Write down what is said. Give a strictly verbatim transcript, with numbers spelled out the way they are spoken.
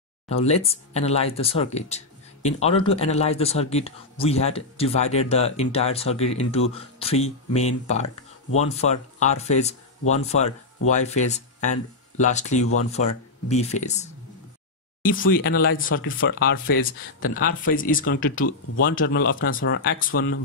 Now let's analyze the circuit. In order to analyze the circuit, we had divided the entire circuit into three main parts, one for R phase, one for Y phase, and lastly one for B phase. If we analyze the circuit for R phase, then R phase is connected to one terminal of transformer X one.